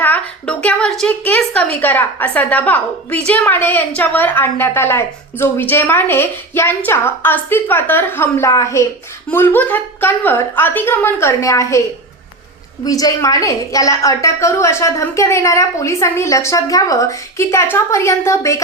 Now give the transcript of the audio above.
डोक्यावरचे केस कमी करा असा दबाव विजय माने यांच्यावर आणण्यात आलाय, जो विजय माने यांच्या अस्तित्वावर हमला आहे, मूलभूत हक्कांवर अतिक्रमण करणे आहे. विजय माने याला अटक करू अशा धमक्या देणाऱ्या पोलिसांनी लक्षात घ्यावं की त्याच्यापर्यंत.